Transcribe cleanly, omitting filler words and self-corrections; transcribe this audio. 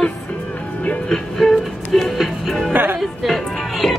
What is this?